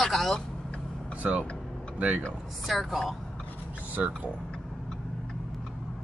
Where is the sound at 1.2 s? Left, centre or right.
Right.